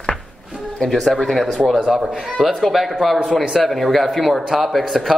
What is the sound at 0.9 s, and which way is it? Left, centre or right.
Speech, centre.